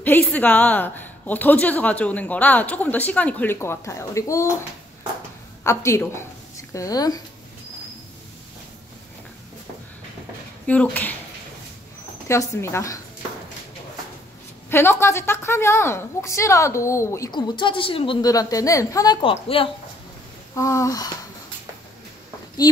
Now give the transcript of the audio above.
베이스가 더주에서 가져오는 거라 조금 더 시간이 걸릴 것 같아요. 그리고 앞뒤로 지금 이렇게 되었습니다. 배너까지 딱 하면 혹시라도 입구 못 찾으시는 분들한테는 편할 것 같고요. 이